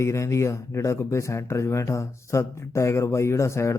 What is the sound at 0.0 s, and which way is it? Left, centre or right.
Speech, left.